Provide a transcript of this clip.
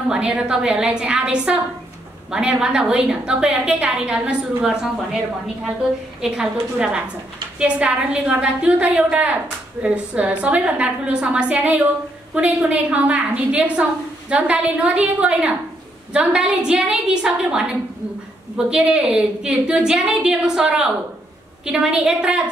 भनेर तपाईँहरूलाई चाहिँ आदेश छ भनेर भन्दा होइन, तपाईँहरूकै कार्यकालमा सुरु गर्छौँ भनेर भन्ने खालको एक खालको कुरा भएको छ। त्यस कारणले गर्दा त्यो त एउटा सबैभन्दा ठुलो समस्या नै हो। कुनै कुनै ठाउँमा हामी देख्छौँ जनताले नदिएको होइन, जनताले ज्यानै दिइसक्यो भन्ने के अरे त्यो ज्यानै दिएको सरह हो। किनभने यत्र।